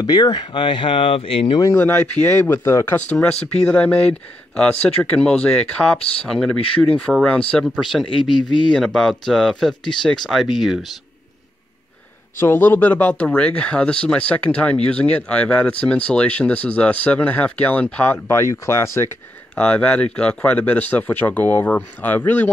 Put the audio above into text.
Beer, I have a New England IPA with a custom recipe that I made, Citra and Mosaic hops. I'm going to be shooting for around 7% ABV and about 56 IBUs. So a little bit about the rig. This is my second time using it. I've added some insulation. This is a 7.5 gallon pot Bayou Classic. I've added quite a bit of stuff, which I'll go over. I really want